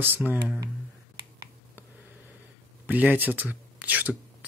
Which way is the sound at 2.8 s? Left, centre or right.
Right.